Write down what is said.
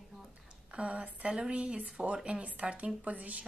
Salary is for any starting position.